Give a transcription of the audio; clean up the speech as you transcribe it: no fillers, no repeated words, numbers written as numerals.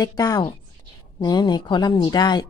เลข 9นะในคอลัมน์นี้ได้